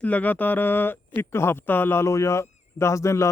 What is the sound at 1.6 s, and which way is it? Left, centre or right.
Speech, left.